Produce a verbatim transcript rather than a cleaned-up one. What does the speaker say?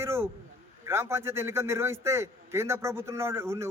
మీరు గ్రామ పంచాయతీ ఎన్నికలు నిర్వహిస్తే కేంద్ర ప్రభుత్వంలో ఉన్న-